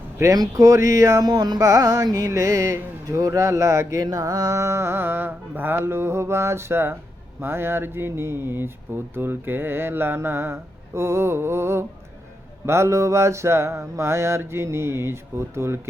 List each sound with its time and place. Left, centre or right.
0.3 s music: right
3.1 s speech: right